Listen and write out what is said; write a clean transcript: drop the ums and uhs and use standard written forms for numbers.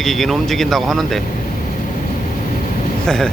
움직이긴 움직인다고 하는데.